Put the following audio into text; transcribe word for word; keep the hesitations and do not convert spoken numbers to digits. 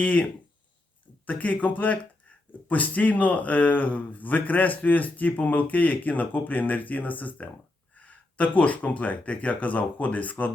І такий комплект постійно е, викреслює ті помилки, які накоплює інерційна система. Також в комплект, як я казав, входить складова.